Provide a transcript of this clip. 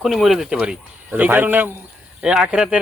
এক্ষুনি মরে যেতে পারি। এই কারণে আখেরাতের।